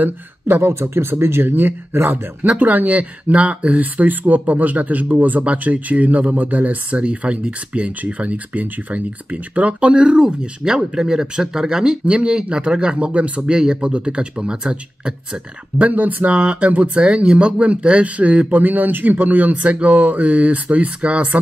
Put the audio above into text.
Dawał całkiem sobie dzielnie radę. Naturalnie na stoisku Oppo można też było zobaczyć nowe modele z serii Find X5, czyli Find X5 i Find X5 Pro. One również miały premierę przed targami, niemniej na targach mogłem sobie je podotykać, pomacać, etc. Będąc na MWC nie mogłem też pominąć imponującego stoiska.